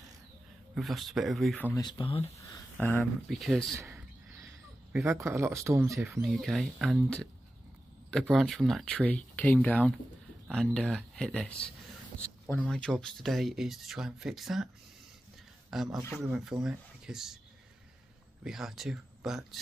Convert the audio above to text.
We've lost a bit of roof on this barn because we've had quite a lot of storms here from the UK, and a branch from that tree came down and hit this. So one of my jobs today is to try and fix that. I probably won't film it because it'll be hard to, but